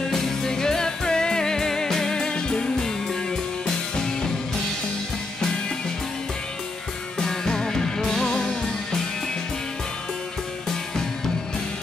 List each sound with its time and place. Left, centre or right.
0.0 s music: centre
7.2 s music: centre